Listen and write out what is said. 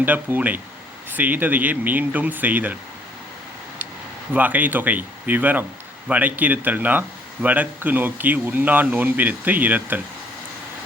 பூனை செய்ததையே மீண்டும் செய்தல். வகைதொகை விவரம். வடக்கிருத்தல்னா வடக்கு நோக்கி உண்ணா நோன்பிருந்து இருத்தல்.